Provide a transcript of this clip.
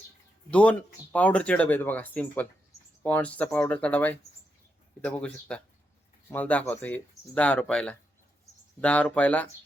दोन पावडरचे डबे आहेत बघा, सिम्पल पॉन्ड्सचा पावडरचा डबा आहे, इथं बघू शकता. मला दाखवतो हे 10 रुपयाला, 10 रुपयाला.